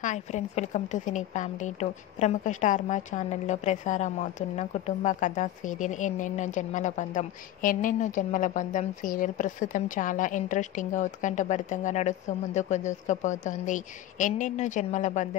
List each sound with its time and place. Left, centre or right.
0.0 s a woman's voice: left